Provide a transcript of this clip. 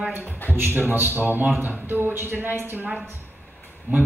По 14 марта до 14 март мы